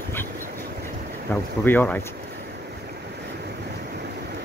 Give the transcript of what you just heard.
No, we'll be alright.